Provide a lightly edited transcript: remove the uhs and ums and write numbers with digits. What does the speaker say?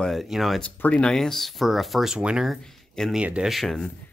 But, you know, it's pretty nice for a first winner in the edition.